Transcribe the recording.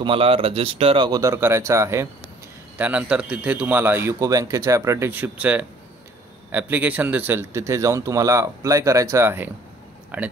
तुम्हाला रजिस्टर अगोदर करायचं आहे. त्यानंतर तिथे तुम्हाला युको बँकेच्या अप्रेंटिसशिपचे ॲप्लिकेशन दिसेल, तिथे जाऊन तुम्हाला अप्लाय करायचं आहे आणि.